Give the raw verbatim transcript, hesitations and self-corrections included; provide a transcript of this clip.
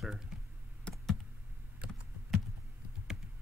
Sure.